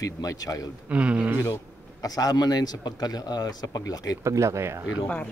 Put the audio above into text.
Feed my child. Kasama na yun sa paglaki. Paglaki, ah.